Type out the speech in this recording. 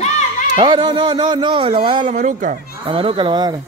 No, no, no, no, no, la va a dar la Maruca. La Maruca la va a dar.